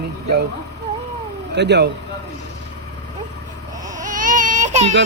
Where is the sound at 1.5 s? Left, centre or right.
Right.